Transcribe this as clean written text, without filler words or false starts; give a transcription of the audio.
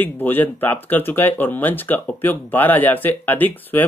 भोजन प्राप्त कर चुका है और मंच का उपयोग 12,000 से अधिक स्वयं।